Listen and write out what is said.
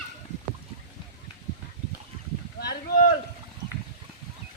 Ariful.